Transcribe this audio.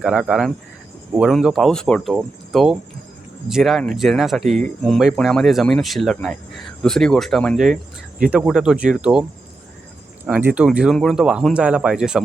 करा, कारण वरून जो पाऊस पडतो तो जिरण्यासाठी मुंबई पुण्यामध्ये जमीनच शिल्लक नाही. दुसरी गोष्ट म्हणजे जिथं कुठं तो जिरतो, जिथून कुठून तो वाहून जायला पाहिजे.